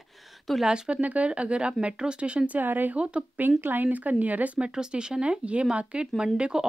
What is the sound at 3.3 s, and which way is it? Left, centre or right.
Speech, right.